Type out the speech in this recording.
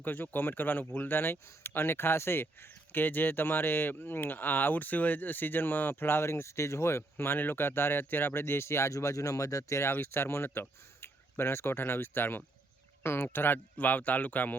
કરજો, કોમેન્ટ કરવાનું ભૂલતા નહીં. અને ખાસ એ કે જે તમારે આઉટ સિઝનમાં ફ્લાવરિંગ સ્ટેજ હોય, માની લો કે અત્યારે આપણે દેશી આજુબાજુના મધ અત્યારે આ વિસ્તારમાં નહોતો, બનાસકાંઠાના વિસ્તારમાં, થરાદ વાવ તાલુકામાં.